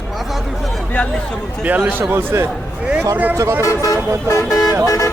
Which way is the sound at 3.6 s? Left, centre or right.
Left.